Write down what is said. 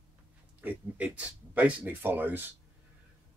It basically follows.